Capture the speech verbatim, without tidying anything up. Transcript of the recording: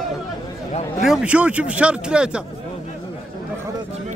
اليوم جوج في شهر ثلاثة.